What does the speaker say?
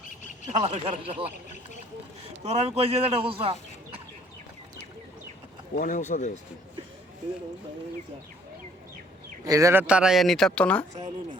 শালার ঘরে শালা। তোর আমি কইছি যে এটা হোসা। কোনে ওসা দেস তুই? এদের তারাইয়া নিতার তো না। চাইলি না।